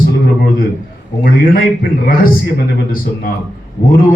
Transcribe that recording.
சொல்லுகிற பொழுது, உங்கள் இணைப்பின் ரகசியம் என்னவென்று சொன்னால், ஒருவர்.